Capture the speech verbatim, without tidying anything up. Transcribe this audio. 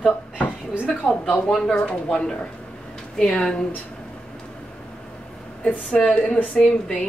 The, it was either called The Wonder or Wonder. And it said, in the same vein,